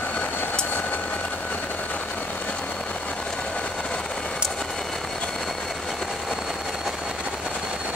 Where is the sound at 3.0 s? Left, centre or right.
Left; by 6.9 s centre.